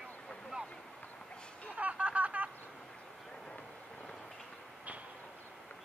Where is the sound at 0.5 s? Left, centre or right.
Centre.